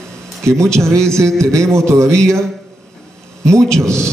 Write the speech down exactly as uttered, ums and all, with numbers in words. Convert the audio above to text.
Que muchas veces tenemos todavía muchos.